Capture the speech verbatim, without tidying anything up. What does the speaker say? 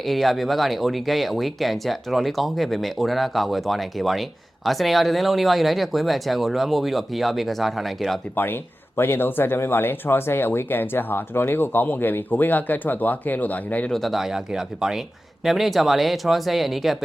Area ပြင်ဘက်ကနေ Odegaard ရဲ့အဝေးကန်ချက်တော်တော်လေးကောင်းခဲ့ပေမဲ့ Onana ကာကွယ်သွားနိုင်ခဲ့ပါတယ်။အာဆင်နယ်ဟာတသင်းလုံးနီးပါး United ကွင်းဘက်ခြမ်းကိုလွှမ်းမိုးပြီးတော့ဖိအားပေးကစားထားနိုင်ခဲ့တာဖြစ်ပါတယ်။ပွဲချိန်သုံးဆယ့်တစ်မိနစ်မှာလည်း Trossard ရဲ့အဝေးကန်ချက်ဟာတော်တော်လေးကိုကောင်းမွန်ခဲ့ပြီးဂိုးဘေးကကတ်ထွက်သွားခဲ့လို့သာ United တို့သက်သာရခဲ့တာဖြစ်ပါတယ်။နှစ်မိနစ်ကြာမှလည်း Trossard ရဲ့အနီးကပ်